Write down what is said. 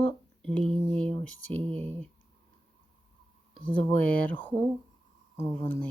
лінії ось цієї. Зверху вниз.